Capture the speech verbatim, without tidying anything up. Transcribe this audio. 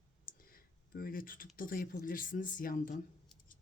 Böyle tutup da da yapabilirsiniz yandan.